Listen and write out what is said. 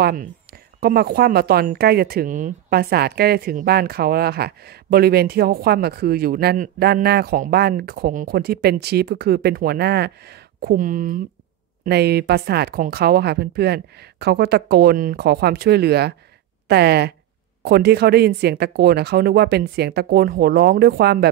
ำก็มาคว่ำมาตอนใกล้จะถึงปราสาทใกล้จะถึงบ้านเขาแล้วค่ะ บริเวณที่เขาคว่ำมาคืออยู่นั่นด้านหน้าของบ้านของคนที่เป็น chief ก็คือเป็นหัวหน้าคุมในปราสาทของเขาอะค่ะเพื่อนๆเขาก็ตะโกนขอความช่วยเหลือ แต่คนที่เขาได้ยินเสียงตะโกนอะเขานึกว่าเป็นเสียงตะโกนโห่ร้องด้วยความแบบ